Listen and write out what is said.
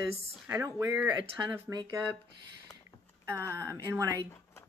I don't wear a ton of makeup, and when I